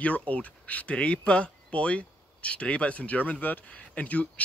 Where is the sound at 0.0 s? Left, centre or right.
Left.